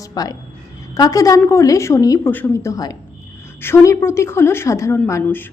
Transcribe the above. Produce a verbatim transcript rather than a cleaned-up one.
পায়। কাকে দান করলে শনি প্রশমিত হয়? শনির প্রতীক হলো সাধারণ মানুষ।